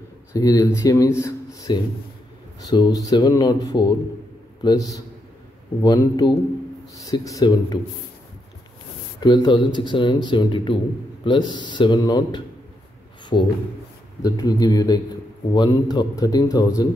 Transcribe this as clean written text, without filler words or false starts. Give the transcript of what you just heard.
So here LCM is same. So 704 plus 12672, 12,672 plus 704, that will give you like 13,000.